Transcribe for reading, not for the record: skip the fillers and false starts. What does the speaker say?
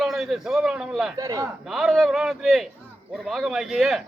இது சிவபுராணம் இல்ல, நாரத புராணத்திலே ஒரு பாகமாகிய.